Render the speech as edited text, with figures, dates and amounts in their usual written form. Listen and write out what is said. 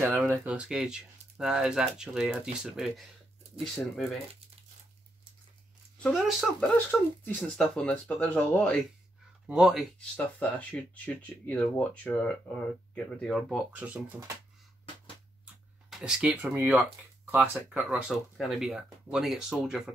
With Nicolas Cage. That is actually a decent movie. Decent movie. So there is some decent stuff on this, but there's a lot of stuff that I should either watch or get rid of or box or something. Escape from New York, classic Kurt Russell, can't beat it. I'm going to get Soldier for